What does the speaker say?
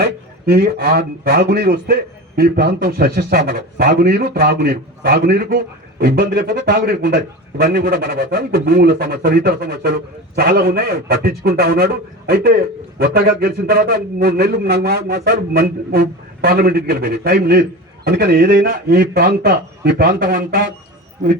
ఈ త్రాగునీరు వస్తే ఈ ప్రాంతం సస్యశ్యామలం. సాగునీరు, త్రాగునీరు, సాగునీరుకు ఇబ్బంది లేకపోతే తాగునీరుకు ఉండదు. ఇవన్నీ కూడా మన వద్ద ఇంకా భూముల సమస్యలు, ఇతర సమస్యలు చాలా ఉన్నాయి, అవి పట్టించుకుంటా ఉన్నాడు. అయితే కొత్తగా గెలిచిన తర్వాత 3 నెలలు 4 మాసాలు పార్లమెంట్కి వెళ్ళిపోయింది, టైం లేదు. అందుకని ఏదైనా ఈ ప్రాంతం అంతా.